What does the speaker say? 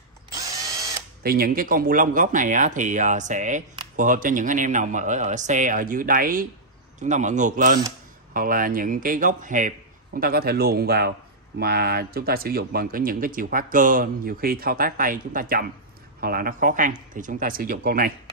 Thì những cái con bu lông góc này á, thì sẽ phù hợp cho những anh em nào mở ở xe ở dưới đáy chúng ta mở ngược lên, hoặc là những cái góc hẹp chúng ta có thể luồn vào mà chúng ta sử dụng bằng những cái chìa khóa cơ, nhiều khi thao tác tay chúng ta chậm hoặc là nó khó khăn thì chúng ta sử dụng con này.